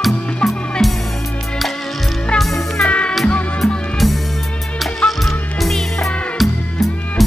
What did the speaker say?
បងទេ ប្រាប់ស្នេហ៍អូនស្មោះអស់ពីប្រា។